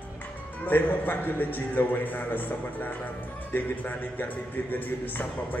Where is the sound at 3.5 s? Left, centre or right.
Left.